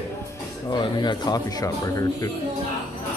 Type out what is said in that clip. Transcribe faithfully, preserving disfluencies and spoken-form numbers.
Oh, and they got a coffee shop right here too.